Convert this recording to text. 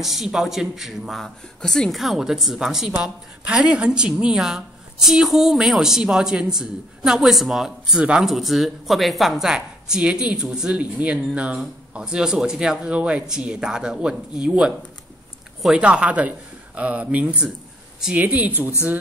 细胞间质吗？可是你看我的脂肪细胞排列很紧密啊，几乎没有细胞间质。那为什么脂肪组织会被放在结缔组织里面呢？哦，这就是我今天要跟各位解答的疑问。回到它的名字，结缔组织。